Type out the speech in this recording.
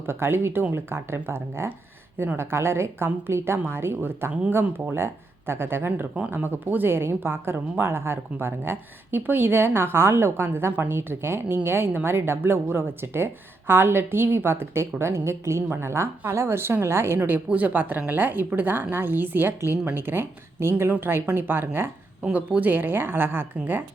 இப்போ கழுவிட்டு உங்களுக்கு காட்டுறேன் பாருங்கள். இதனோட கலரு கம்ப்ளீட்டாக மாறி ஒரு தங்கம் போல் தக தகன்னு இருக்கும். நமக்கு பூஜை அறையும் பார்க்க ரொம்ப அழகாக இருக்கும் பாருங்கள். இப்போ இதை நான் ஹாலில் உட்காந்து தான் பண்ணிகிட்ருக்கேன். நீங்கள் இந்த மாதிரி டப்பில் ஊற வச்சுட்டு ஹாலில் டிவி பார்த்துக்கிட்டே கூட நீங்கள் க்ளீன் பண்ணலாம். பல வருஷங்களாக என்னுடைய பூஜை பாத்திரங்களை இப்படி தான் நான் ஈஸியாக க்ளீன் பண்ணிக்கிறேன். நீங்களும் ட்ரை பண்ணி பாருங்கள். உங்கள் பூஜை அறையை அழகாக்குங்க.